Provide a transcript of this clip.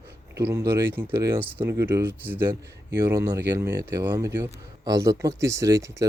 Durumda reytinglere yansıdığını görüyoruz. Diziden iyi oranlar gelmeye devam ediyor. Aldatmak dizisi reytingler.